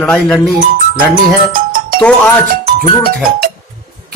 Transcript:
लड़ाई लड़नी है। तो आज जरूरत है।